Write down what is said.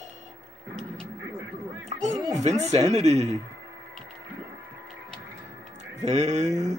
Ooh, Vinsanity.